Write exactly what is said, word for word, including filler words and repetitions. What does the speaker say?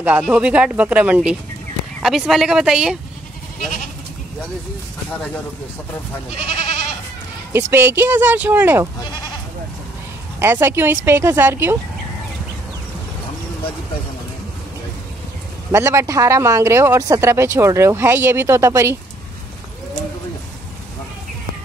धोबी घाट बकरा मंडी। अब इस वाले का बताइए। अठारह हजार रुपये, सत्रह फाइनल। इस पे एक ही हजार छोड़ रहे हो? ऐसा क्यों, इस पे एक हजार क्यों? मतलब अठारह मांग रहे हो और सत्रह पे छोड़ रहे हो। है ये भी तोतापरी।